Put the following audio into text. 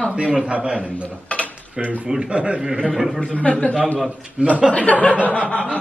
त्यहीँबाट थाहा पाइहाल्यो नि तर favourite food. Favourite food त मेरो दाल भात। ल।